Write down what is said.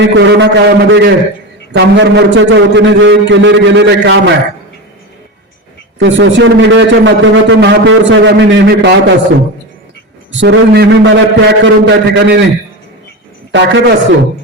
Corona काळामध्ये कामगार मोर्चाच्या वतीने जे केले गेलेले काम आहे, ते सोशल मीडियाच्या माध्यमातून महापौर साहेब आम्ही नेहमी पाहत असतो. सूरज नेहमी मला टॅग करून त्या ठिकाणी टाकत असतो.